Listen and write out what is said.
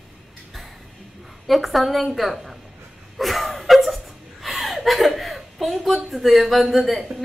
約3年間ちょっとポンコッツというバンドで。